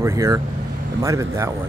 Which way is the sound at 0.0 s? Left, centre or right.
Centre.